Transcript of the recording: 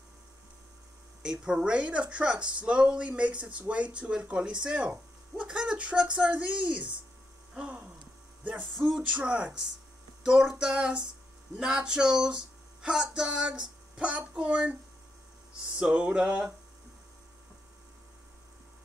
A parade of trucks slowly makes its way to El Coliseo. What kind of trucks are these? They're food trucks. Tortas, nachos, hot dogs, popcorn, soda.